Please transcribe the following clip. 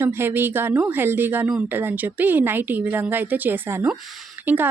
హెవీగాను హెల్తీగాను ఉంటుందని చెప్పి నైట్ ఈ విధంగా అయితే చేశాను. ఇంకా.